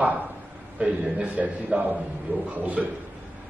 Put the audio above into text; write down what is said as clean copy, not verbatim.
汗，被人家嫌弃到你流口水。